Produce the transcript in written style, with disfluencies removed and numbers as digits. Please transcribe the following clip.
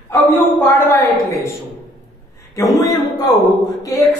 અવયવ પાડવા એટલે શું? કે હું એમ કહું કે એક